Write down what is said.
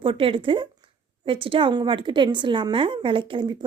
போட்டு எடுத்து வச்சுட்டு அவங்க பாட்டுக்கு டென்ஷன் இல்லாமல் வேலைக்கு கிளம்பி.